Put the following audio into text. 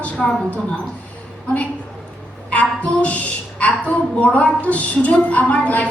করার মতো না, মানে এত এত বড় একটা সুযোগ আমার লাইফ।